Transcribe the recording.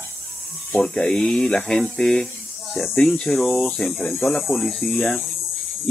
Porque ahí la gente se atrincheró, se enfrentó a la policía.